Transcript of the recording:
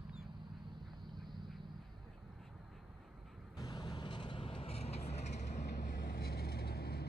(no speech)